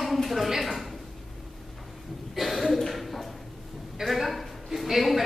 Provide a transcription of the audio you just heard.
Es un problema. ¿Es verdad? Es un